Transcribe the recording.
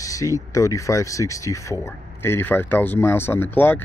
C3564. 85,000 miles on the clock.